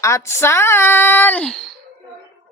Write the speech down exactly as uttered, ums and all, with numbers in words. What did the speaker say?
Atsal!